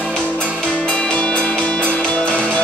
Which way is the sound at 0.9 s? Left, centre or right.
Centre.